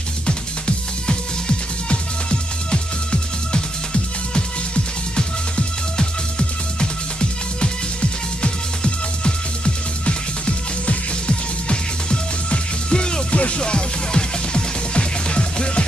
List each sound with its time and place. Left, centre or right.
0.3 s music: left
2.7 s music: left
13.3 s music: left
13.6 s music: left